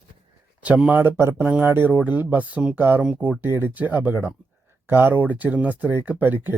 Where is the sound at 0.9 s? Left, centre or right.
Right.